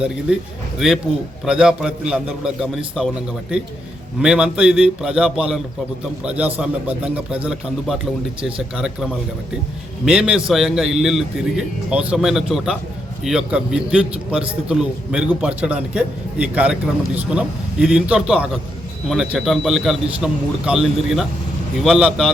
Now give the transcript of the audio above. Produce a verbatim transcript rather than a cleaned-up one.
జరిగింది. రేపు ప్రజాప్రతినిధులు అందరూ కూడా గమనిస్తూ ఉన్నాం కాబట్టి మేమంతా ఇది ప్రజాపాలన ప్రభుత్వం, ప్రజాస్వామ్యబద్ధంగా ప్రజలకు అందుబాటులో ఉండి చేసే కార్యక్రమాలు కాబట్టి మేమే స్వయంగా ఇల్లు తిరిగి అవసరమైన చోట ఈ యొక్క విద్యుత్ పరిస్థితులు మెరుగుపరచడానికే ఈ కార్యక్రమం తీసుకున్నాం. ఇది ఇంతటితో ఆగదు. మొన్న చట్టాన్పల్లి కాడ తీసినాం, మూడు కాలనీలు తిరిగినా ఇవాళ.